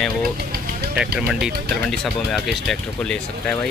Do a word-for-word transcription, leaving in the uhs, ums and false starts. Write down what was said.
वो ट्रैक्टर मंडी तलवंडी साबो में आके इस ट्रैक्टर को ले सकता है भाई।